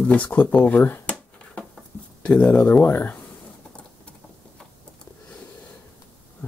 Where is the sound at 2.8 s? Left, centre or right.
Left.